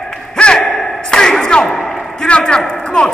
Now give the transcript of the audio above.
Hit. Speed, let's go. Get out there. Come on.